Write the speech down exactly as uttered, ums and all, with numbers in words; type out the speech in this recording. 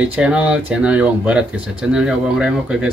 Channel channel Wong Barat guys ya, channelnya Wong Rengok guys.